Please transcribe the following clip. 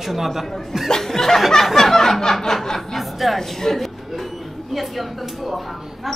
Надо. Без сдачи. Нет, Йонатан, плохо. Надо.